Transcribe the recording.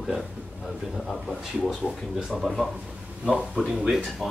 Okay, I'll bring her up, but she was walking just now, but not putting weight on.